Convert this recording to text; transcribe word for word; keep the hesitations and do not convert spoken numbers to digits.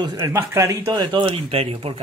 El más clarito de todo el imperio, porque